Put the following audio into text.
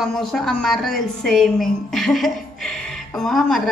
Famoso amarre del semen. Vamos a amarrar.